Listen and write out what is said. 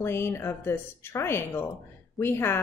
Plane of this triangle, we have